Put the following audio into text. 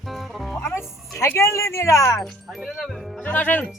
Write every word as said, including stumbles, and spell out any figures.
আমি সাইকেল নিয়ে যান। আসেন আসেন।